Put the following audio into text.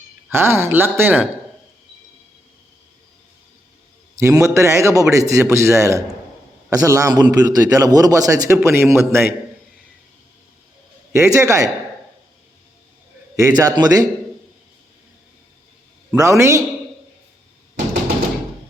हा लागतंय ना. हिंमत तरी आहे का बाबडेच तिच्यापाशी जायला? असं लांबून फिरतोय, त्याला वर बसायचं पण हिंमत नाही. यायचंय काय? यायचं आतमध्ये ब्राउनी.